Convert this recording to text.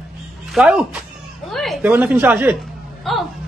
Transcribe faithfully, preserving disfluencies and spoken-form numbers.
Sayou! Wi. Telefòn nan fin chaje. Oh.